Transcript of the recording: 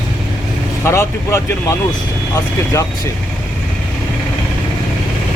সারা ত্রিপুরাজ্যের মানুষ আজকে যাচ্ছে।